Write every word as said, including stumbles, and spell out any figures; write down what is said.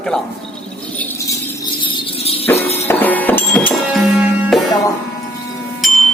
இருக்கலாம்.